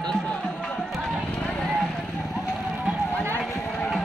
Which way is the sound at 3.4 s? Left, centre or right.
Centre.